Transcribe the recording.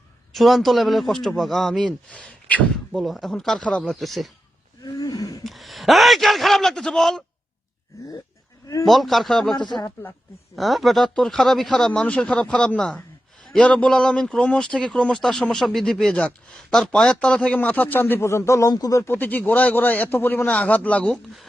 চূড়ান্ত লেভেলের কষ্ট পাক, আমিন। বলো এখন কার খারাপ লাগতেছে? এই কার খারাপ লাগতেছে বল, বল কার খারাপ লাগতেছে? হ্যাঁ বেটা, তোর খারাপই খারাপ, মানুষের খারাপ খারাপ না। ইয়া রব্বুল আলামিন, ক্রমশ থেকে ক্রমশ তার সমস্যা বৃদ্ধি পেয়ে যাক, তার পায়ের তালা থেকে মাথার চান্দি পর্যন্ত লোমকূপের প্রতিটি গোড়ায় গোড়ায় এত পরিমাণে আঘাত লাগুক।